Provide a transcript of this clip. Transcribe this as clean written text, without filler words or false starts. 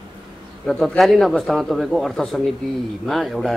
र तत्कालीन अवस्थामा तपाईँको अर्थ समितिमा एउटा।